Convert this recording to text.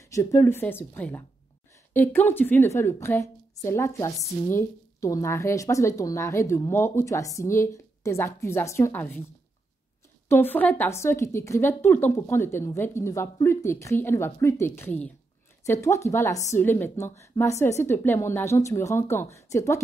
Je peux lui faire ce prêt-là. Et quand tu finis de faire le prêt, c'est là que tu as signé ton arrêt. Je ne sais pas si c'est ton arrêt de mort ou tu as signé tes accusations à vie. Ton frère, ta soeur qui t'écrivait tout le temps pour prendre tes nouvelles, il ne va plus t'écrire, elle ne va plus t'écrire. C'est toi qui vas la sceller maintenant. Ma soeur, s'il te plaît, mon argent, tu me rends quand? C'est toi qui